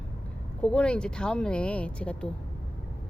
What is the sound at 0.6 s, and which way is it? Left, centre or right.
A woman's voice, centre.